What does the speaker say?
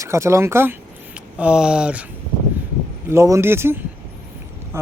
কাঁচা লঙ্কা আর লবণ দিয়েছি।